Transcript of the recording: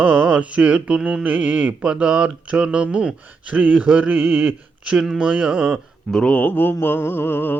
చేతును నీ పదార్చనము శ్రీహరి చిన్మయ బ్రోవుమా.